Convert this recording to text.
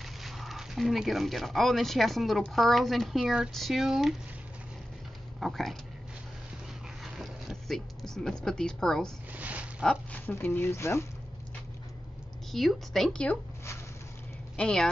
I'm gonna get them. Oh, and then she has some little pearls in here too. Okay. Let's see. Let's put these pearls up so we can use them. Cute. Thank you. And